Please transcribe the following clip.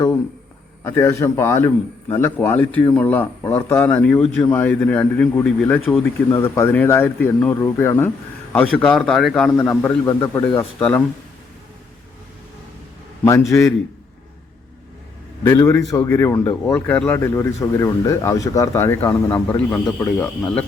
അത്യാവശ്യം പാലും നല്ല ക്വാളിറ്റിയുമുള്ള വളർത്താൻ അനുയോജ്യമായ ഇതിന് രണ്ടിനും കൂടി വില ചോദിക്കുന്നത് 17,800 രൂപയാണ്. ആവശ്യക്കാർ താഴെ കാണുന്ന നമ്പറിൽ ബന്ധപ്പെടുക. സ്ഥലം മഞ്ചേരി. ഡെലിവറി സൗകര്യമുണ്ട്. ഓൾ കേരള ഡെലിവറി സൗകര്യമുണ്ട്. ആവശ്യക്കാർ താഴെ കാണുന്ന നമ്പറിൽ ബന്ധപ്പെടുക. നല്ല